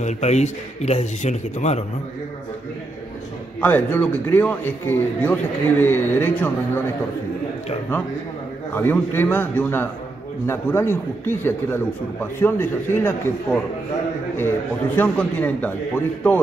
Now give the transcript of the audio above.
Del país y las decisiones que tomaron, ¿no? A ver, yo lo que creo es que Dios escribe derecho en renglones torcidos, ¿no? Había un tema de una natural injusticia que era la usurpación de esas islas que por posición continental, por historia,